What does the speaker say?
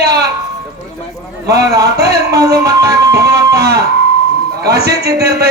मग आता एक माझं म्हणणं आहे भगवंता, काशीची तीर्थ.